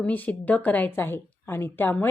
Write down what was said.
तुम्ही सिद्ध करायचं आहे आणि त्यामुळे.